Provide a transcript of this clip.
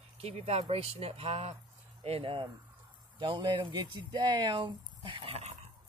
Keep your vibration up high, and don't let them get you down.